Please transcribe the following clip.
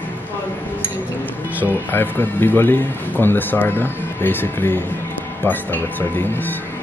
So I've got bigoli con le sarde, basically pasta with sardines.